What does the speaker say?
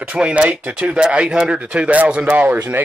Between $800 to $2,000 in